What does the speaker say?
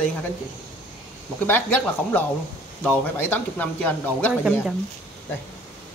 Tiên hả các anh chị? Một cái bát rất là khổng lồ luôn, đồ phải 70-80 năm trên, đồ rất là già. Chậm. Đây.